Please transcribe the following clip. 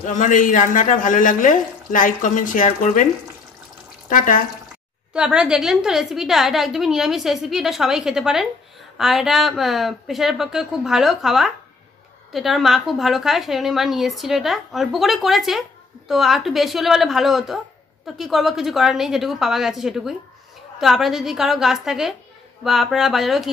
আমার এই রান্নাটা ভালো লাগলে like, comment, share করবেন। টাটা। তো আপনারা দেখলেন তো রেসিপিটা, এটা একদমই নিরামিষ রেসিপি, এটা সবাই খেতে পারেন। আর এটা প্রেশারের পক্ষে খুব ভালো খাওয়া। তো এটা আমার মা খুব ভালো খায়, সেই জন্যই মা নিয়ে এসেছিলো। এটা অল্প করে করেছে, তো আর একটু বেশি হলে ভালো হতো। তো কী করবো, কিছু করার নেই, যেটুকু পাওয়া গেছে সেটুকুই। তো আপনাদের যদি কারো গাছ থাকে বা আপনারা বাজারেও।